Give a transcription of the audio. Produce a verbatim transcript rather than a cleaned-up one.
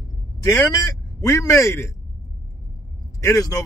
Damn it, we made it. It is November.